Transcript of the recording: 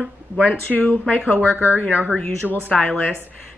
Went to my coworker, you know, her usual stylist.